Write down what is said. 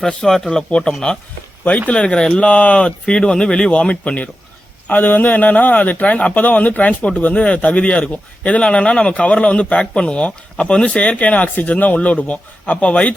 Fresh வாட்டரில் போட்டோம்னா வயிற்றுல இருக்கிற எல்லா ஃபீடும் வந்து வெளியே வாமிட் பண்ணிடும். அது வந்து என்னன்னா அது அப்போ தான் வந்து டிரான்ஸ்போர்ட்டுக்கு வந்து தகுதியாக இருக்கும். எதுனாலன்னா நம்ம கவரில் வந்து பேக் பண்ணுவோம். அப்போ வந்து செயற்கையான ஆக்சிஜன் தான் உள்ள விடுவோம். அப்போ வயிற்று.